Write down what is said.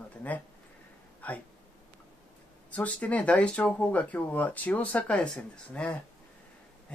のでね。はい。そしてね、大翔鵬が今日は千代栄戦ですね。